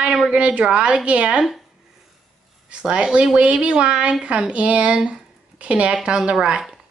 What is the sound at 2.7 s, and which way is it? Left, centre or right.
Speech, right.